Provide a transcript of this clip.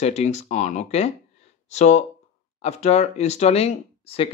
Settings on. Okay, so after installing, second